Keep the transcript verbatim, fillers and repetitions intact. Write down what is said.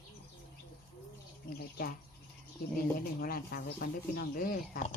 นี่แหละจ้ะคลิปนี้ยายหนุ่ยหัวล้านฝากไว้ก่อนเด้อพี่น้องเด้อฝาก